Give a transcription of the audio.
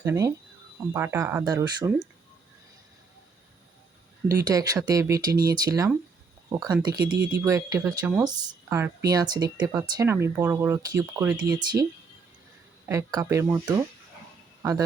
এখানে বাটা আদা রসুন দুইটা একসাথে বেটে নিয়েছিলাম, ওখান থেকে দিয়ে দিব 1 টেবিল চামচ। আর পেঁয়াজ দেখতে পাচ্ছেন আমি বড় বড় কিউব করে দিয়েছি 1 কাপের মতো। আদা।